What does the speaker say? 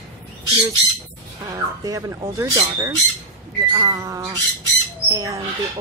Here's, they have an older daughter, and the